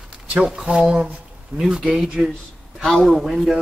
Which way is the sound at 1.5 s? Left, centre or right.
Centre.